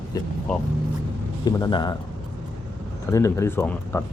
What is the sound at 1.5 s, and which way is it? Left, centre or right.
Speech, centre.